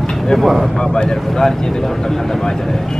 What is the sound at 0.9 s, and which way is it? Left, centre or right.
Speech, centre.